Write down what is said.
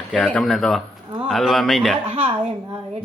કે આ તમને તો હાલવા માંડ્યા. હા, એમ, હા.